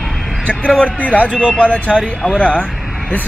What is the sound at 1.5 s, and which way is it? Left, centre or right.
Speech, left.